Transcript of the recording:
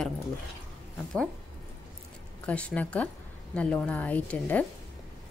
ഇറങ്ങുള്ളൂ. അപ്പോൾ കഷ്ണമൊക്കെ നല്ലോണം ആയിട്ടുണ്ട്.